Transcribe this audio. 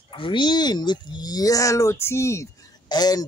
Green with yellow teeth. And